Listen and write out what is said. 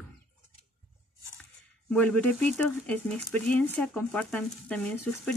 Vuelvo y repito, es mi experiencia, compartan también su experiencia.